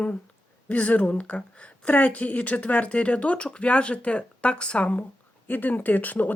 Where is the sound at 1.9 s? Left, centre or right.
Left.